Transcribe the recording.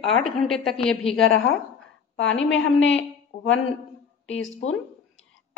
8 घंटे तक ये भीगा रहा। पानी में हमने 1 टीस्पून।